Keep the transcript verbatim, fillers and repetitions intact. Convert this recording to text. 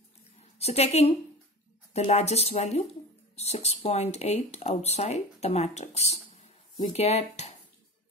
So taking the largest value six point eight outside the matrix, we get